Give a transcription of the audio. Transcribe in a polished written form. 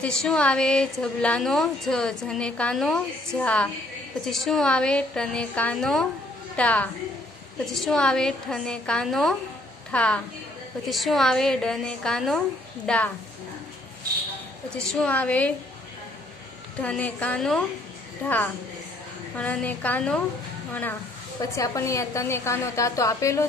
પછી શું આવે? ઝબલાનો જ, જને કાનો ઝા. પછી શું આવે? ટને કાનો ટા. પછી શું આવે? ઠને કાનો ઠા. પછી શું આવે? ડને કાનો ડા. પછી શું આવે? ઢને કાનો ઢા. અણને કાનો અણા. પછી આપણને અહીંયા તને કાનો તા તો આપેલો.